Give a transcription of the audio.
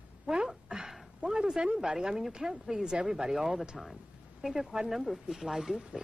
Well, why does anybody? I mean, you can't please everybody all the time. I think there are quite a number of people I do please.